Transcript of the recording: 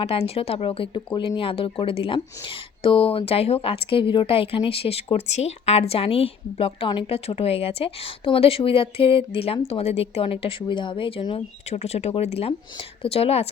টানছিল, তারপর ওকে একটু কোলে নিয়ে আদর করে দিলাম। তো যাই হোক, আজকের ভিডিওটা এখানে শেষ করছি। আর জানি ব্লগটা অনেকটা ছোট হয়ে গেছে, তোমাদের সুবিধার্থে দিলাম, তোমাদের দেখতে অনেকটা সুবিধা হবে এই জন্য ছোট ছোট করে দিলাম। তো চলো আজ।